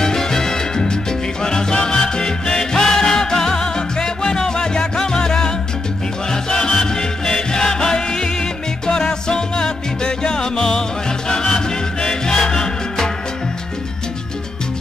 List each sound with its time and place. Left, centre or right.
0.0 s music: centre
6.5 s music: left